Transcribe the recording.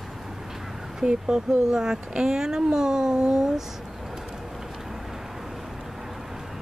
People who like animals.